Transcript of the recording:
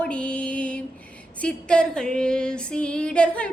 சித்தர்கள் சீடர்கள்.